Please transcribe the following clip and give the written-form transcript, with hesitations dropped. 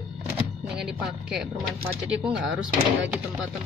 Mendingan dipakai, bermanfaat. Jadi aku nggak harus beli lagi tempat-tempat.